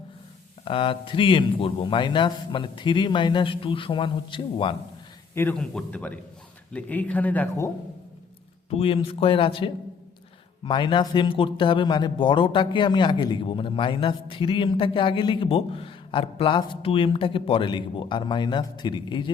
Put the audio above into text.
Three M করবো, minus মানে three minus two সমান হচ্ছে ওয়ান, এরকম করতে পারি। তাহলে এইখানে দেখো, two M square আছে, মাইনাস এম করতে হবে, মানে বড়টাকে আমি আগে লিখবো, মানে মাইনাস থ্রি এমটাকে আগে লিখবো আর প্লাস টু এমটাকে পরে লিখবো, আর মাইনাস থ্রি এই যে।